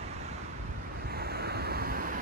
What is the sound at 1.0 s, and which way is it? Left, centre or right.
Waves, right.